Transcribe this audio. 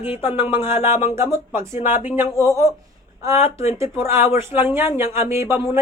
Ng mga halamang gamot. Pag sinabi niyang oo, 24 hours lang yan, yung amoeba mo na.